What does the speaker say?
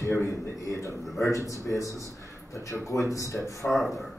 Humanitarian aid on an emergency basis, that you're going a step farther.